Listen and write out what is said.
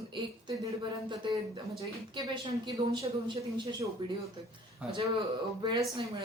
1 ते 1:30 पर्यंत ते म्हणजे इतके पेशंट की 200 200 300ची ओपीडी होते, म्हणजे वेळच नाही मिळत.